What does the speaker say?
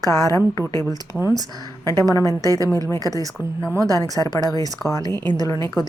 కారం 2 table spoons, అంటే మనం ఎంతైతే మిల్ మేకర్ తీసుకుంటున్నామో దానికి సరిపడా వేసుకోవాలి. ఇందులోనే కొద్ది.